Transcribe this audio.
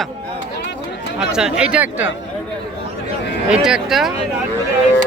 আচ্ছা, এইটা একটা, এইটা একটা।